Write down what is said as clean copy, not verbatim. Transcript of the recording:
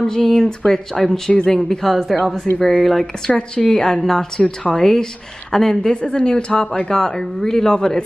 Jeans, which I'm choosing because they're obviously very like stretchy and not too tight. And then this is a new top I got. I really love it.